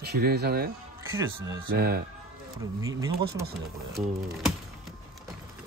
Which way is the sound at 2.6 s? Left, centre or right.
Centre.